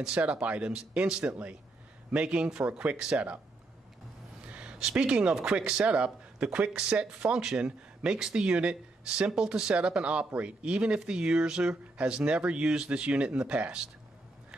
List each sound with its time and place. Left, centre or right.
0.2 s speech: centre
4.5 s a sound: centre
4.7 s speech: centre